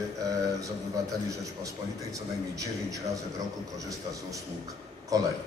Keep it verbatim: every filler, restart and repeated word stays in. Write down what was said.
Z obywateli Rzeczpospolitej co najmniej dziewięć razy w roku korzysta z usług kolei.